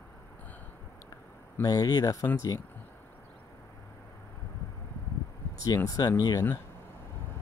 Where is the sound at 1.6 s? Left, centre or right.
Left.